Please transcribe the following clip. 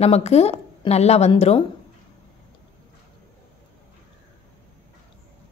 நமக்கு நல்லா வந்துடும்.